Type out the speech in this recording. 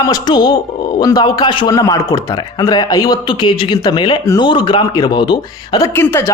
ಅಷ್ಟು ಒಂದು ಅವಕಾಶವನ್ನು ಮಾಡಿಕೊಡ್ತಾರೆ. ಅಂದರೆ 50 ಕೆಜಿಗಿಂತ ಮೇಲೆ 100 ಗ್ರಾಮ್ ಇರಬಹುದು. ಅದಕ್ಕಿಂತ.